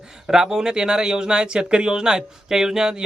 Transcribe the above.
राबवण्यात येणाऱ्या योजना आहेत, शेतकरी योजना आहेत, त्या योजना.